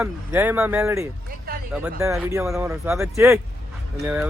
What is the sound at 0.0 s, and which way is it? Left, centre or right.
Speech, centre.